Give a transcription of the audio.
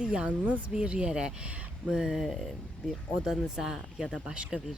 Yalnız bir yere, bir odanıza ya da başka bir